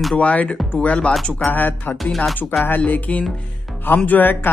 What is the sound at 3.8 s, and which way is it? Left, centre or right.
Speech, left.